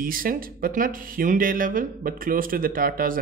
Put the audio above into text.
Decent, but not Hyundai level, but close to the Tatas.